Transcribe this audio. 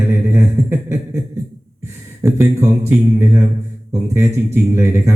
เลยนะฮะ มันเป็นของจริงนะครับ ของแท้จริง ๆ เลยนะครับ